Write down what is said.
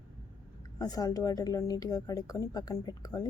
ఆ సాల్ట్ వాటర్లో నీట్గా కడుక్కొని పక్కన పెట్టుకోవాలి.